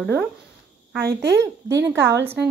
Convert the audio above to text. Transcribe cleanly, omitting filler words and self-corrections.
అయితే దీనికి కావాల్సిన